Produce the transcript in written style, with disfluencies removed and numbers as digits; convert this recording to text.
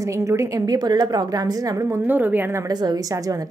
Including MBA പോലുള്ള പ്രോഗ്രാംസിന് നമ്മൾ 300 രൂപയാണ് നമ്മുടെ സർവീസ് ചാർജ് വന്നിട്ടുള്ളത്.